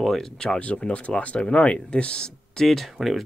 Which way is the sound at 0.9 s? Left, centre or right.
Left.